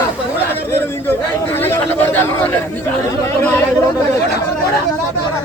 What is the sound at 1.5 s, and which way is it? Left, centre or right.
Speech, left.